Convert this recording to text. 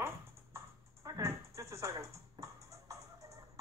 Okay, just a second.